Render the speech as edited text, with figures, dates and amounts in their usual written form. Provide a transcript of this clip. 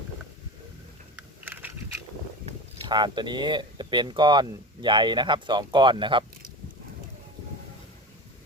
ถ่านตัวนี้จะเป็นก้อนใหญ่นะครับ2ก้อนนะครับ